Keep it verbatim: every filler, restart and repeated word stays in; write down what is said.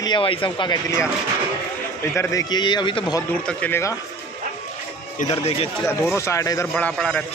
लिया भाई, सबका खींच लिया। इधर देखिए, ये अभी तो बहुत दूर तक चलेगा। इधर देखिए दोनों साइड है, इधर बड़ा बड़ा।